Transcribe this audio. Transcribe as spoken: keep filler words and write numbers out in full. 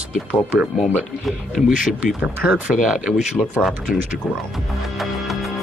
The appropriate moment, and we should be prepared for that, and we should look for opportunities to grow.